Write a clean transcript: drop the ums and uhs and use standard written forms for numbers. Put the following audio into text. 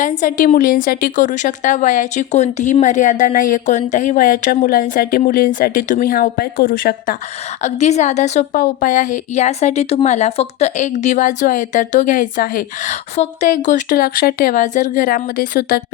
मुलांसाठी मुलींसाठी करू शकता. वयाची कोणतीही मर्यादा नाही आहे. कोणत्याही वयाच्या मुलांसाठी मुलींसाठी तुम्ही हा उपाय करू शकता. अगदी साधा सोपा उपाय आहे. यासाठी तुम्हाला फक्त एक दिवा जो आहे तर तो घ्यायचा आहे. फक्त एक गोष्ट लक्षात ठेवा, जर घरामध्ये सुतक.